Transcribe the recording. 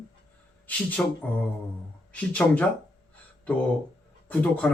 시청자 또 구독하는.